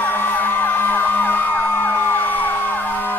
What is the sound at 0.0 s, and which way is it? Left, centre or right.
Emergency vehicle, left.